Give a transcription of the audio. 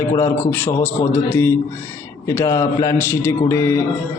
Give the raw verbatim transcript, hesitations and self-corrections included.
করার খুব সহজ পদ্ধতি। এটা প্ল্যান শিটে করে।